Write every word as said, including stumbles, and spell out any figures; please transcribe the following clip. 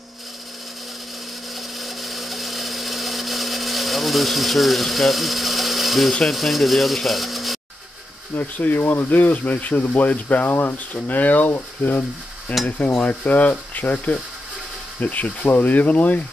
That'll do some serious cutting. Do the same thing to the other side. Next thing you want to do is make sure the blade's balanced, a nail, a pin, anything like that. Check it. It should float evenly.